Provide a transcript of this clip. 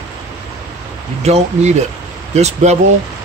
You don't need it. This bevel